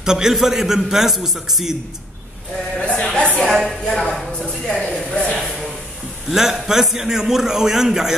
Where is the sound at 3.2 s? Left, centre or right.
Left.